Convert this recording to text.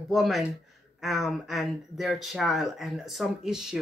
Woman and their child and some issue.